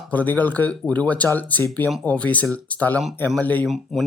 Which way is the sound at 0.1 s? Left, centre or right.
Left.